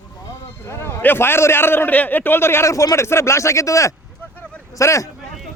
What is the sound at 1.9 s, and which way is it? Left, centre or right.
Speech, left.